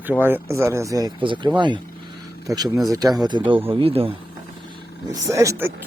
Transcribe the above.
Закриваю, зараз я їх позакриваю, так, щоб не затягувати довго відео. І все ж таки.